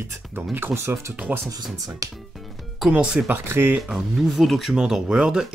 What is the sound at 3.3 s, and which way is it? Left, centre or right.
Speech, right.